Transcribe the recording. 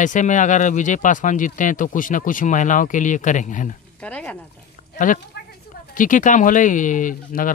ऐसे में अगर विजय पासवान जीतते हैं तो कुछ ना कुछ महिलाओं के लिए करेंगे, है ना? करेगा ना तो। अच्छा, की की काम होले नगर?